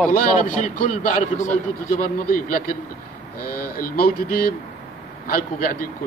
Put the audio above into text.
والله أنا مش الكل بعرف انه موجود في جبل نظيف، لكن الموجودين هيكو قاعدين.